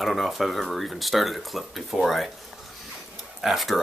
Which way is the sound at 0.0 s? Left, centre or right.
Centre.